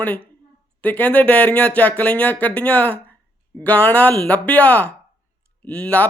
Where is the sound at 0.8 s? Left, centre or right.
Left.